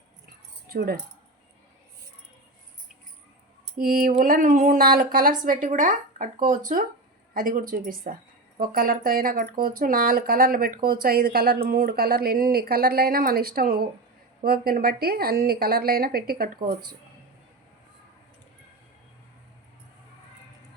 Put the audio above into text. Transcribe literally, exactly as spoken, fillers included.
చూడండి, ఈ ఉలన్ మూడు నాలుగు కలర్స్ పెట్టి కూడా కట్టుకోవచ్చు. అది కూడా చూపిస్తా. ఒక కలర్తో అయినా కట్టుకోవచ్చు, నాలుగు కలర్లు పెట్టుకోవచ్చు, ఐదు కలర్లు, మూడు కలర్లు, ఎన్ని కలర్లు అయినా మన ఇష్టం, ఓపికను బట్టి అన్ని కలర్లు అయినా పెట్టి కట్టుకోవచ్చు.